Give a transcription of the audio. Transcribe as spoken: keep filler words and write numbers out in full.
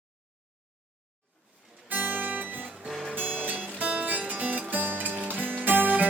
(no speech)